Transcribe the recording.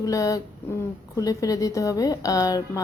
খুলে ফেলে দিতে হবে। আর।